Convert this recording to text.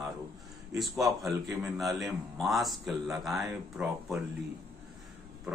हो, इसको आप हल्के में ना लें, मास्क लगाएं प्रॉपरली।